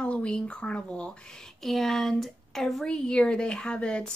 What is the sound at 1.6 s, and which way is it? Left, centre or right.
Speech, centre.